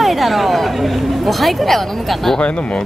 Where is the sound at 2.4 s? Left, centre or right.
Left.